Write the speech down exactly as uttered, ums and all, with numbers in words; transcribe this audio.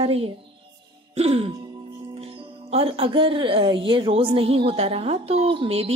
रही है। और अगर ये रोज़ नहीं होता रहा तो मे बी।